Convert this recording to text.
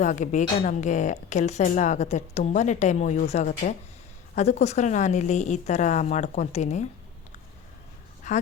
ಹಾಗೆ ಬೇಗ ನಮಗೆ ಕೆಲಸ ಎಲ್ಲ ಆಗುತ್ತೆ, ತುಂಬಾ ಟೈಮು ಯೂಸ್ ಆಗುತ್ತೆ. ಅದಕ್ಕೋಸ್ಕರ ನಾನಿಲ್ಲಿ ಈ ಥರ ಮಾಡ್ಕೊತೀನಿ.